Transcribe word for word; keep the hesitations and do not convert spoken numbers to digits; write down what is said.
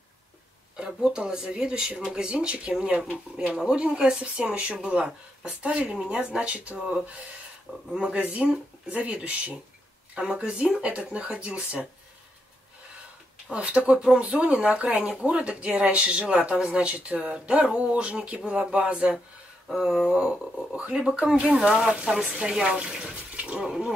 Работала заведующей в магазинчике, меня, я молоденькая совсем еще была, поставили меня, значит, в магазин заведующей. А магазин этот находился в такой промзоне на окраине города, где я раньше жила. Там, значит, дорожники была база, хлебокомбинат там стоял, ну,